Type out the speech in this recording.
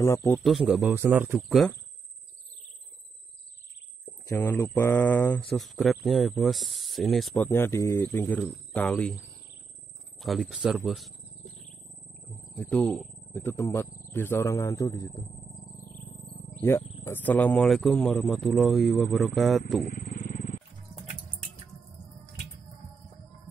Karena putus nggak bawa senar juga. Jangan lupa subscribe-nya ya bos. Ini spotnya di pinggir kali, kali besar bos. Itu tempat biasa orang ngantul di situ. Ya, assalamualaikum warahmatullahi wabarakatuh.